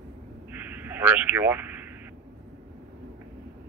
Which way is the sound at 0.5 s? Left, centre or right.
Centre.